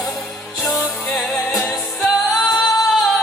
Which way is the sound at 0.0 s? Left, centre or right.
Centre.